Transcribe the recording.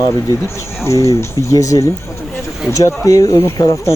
Abi dedik. Bir gezelim. Caddeye öbür taraftan.